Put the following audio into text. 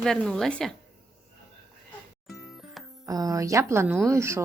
Вернулася. Я планую, што